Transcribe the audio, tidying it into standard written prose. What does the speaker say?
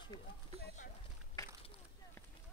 去了。